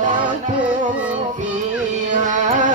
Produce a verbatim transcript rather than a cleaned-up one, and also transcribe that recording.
لكم فيها.